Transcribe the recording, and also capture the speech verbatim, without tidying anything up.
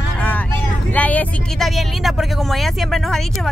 Ay, la Jessiquita bien linda, porque como ella siempre nos ha dicho,